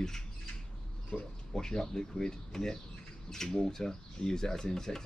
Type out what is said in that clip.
Put washing up liquid in it and some water and use it as an insecticide.